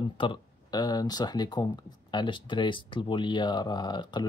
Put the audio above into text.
نضطر نشرح لكم علاش الدراري طلبوا لي، راه قالوا.